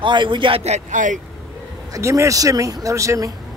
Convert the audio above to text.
All right, we got that. All right, give me a shimmy, little shimmy.